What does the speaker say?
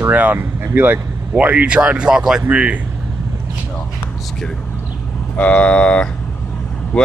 Around and be like, why are you trying to talk like me? No, just kidding. Who